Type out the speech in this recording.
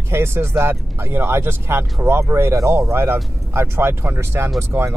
Cases that, you know, I just can't corroborate at all, right? I've tried to understand what's going